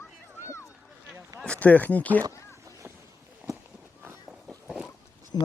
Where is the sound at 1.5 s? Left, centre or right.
Left.